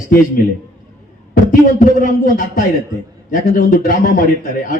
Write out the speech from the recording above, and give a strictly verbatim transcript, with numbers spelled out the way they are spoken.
Stage ಮೇಲೆ. ಪ್ರತಿ ಒಂದು ಪ್ರೋಗ್ರಾಮ್ಗೂ ಒಂದು ಅರ್ಥ ಇರುತ್ತೆ. ಯಾಕಂದ್ರೆ ಒಂದು ಡ್ರಾಮಾ ಮಾಡಿರ್ತಾರೆ. ಆ.